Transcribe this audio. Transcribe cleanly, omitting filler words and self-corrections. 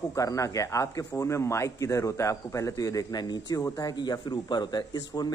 आपको करना क्या है, आपके फ़ोन में माइक किधर होता है आपको पहले तो ये देखना है, नीचे होता है कि या फिर ऊपर होता है। इस फ़ोन में।